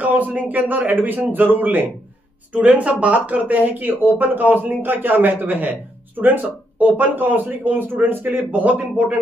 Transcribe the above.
Counselling के अंदर admission जरूर लें। स्टूडेंट्स, अब बात करते हैं कि ओपन काउंसलिंग का क्या महत्व है। Students, open counselling उन स्टूडेंट्स के लिए बहुत इंपॉर्टेंट।